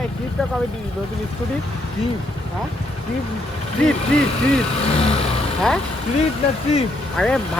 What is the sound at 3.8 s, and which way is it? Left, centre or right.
Speech, centre.